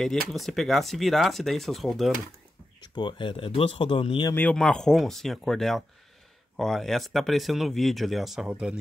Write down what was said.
Queria que você pegasse e virasse daí essas roldanas. Tipo, é duas roldaninhas meio marrom assim a cor dela. Ó, essa que tá aparecendo no vídeo ali, ó, essa roldaninha.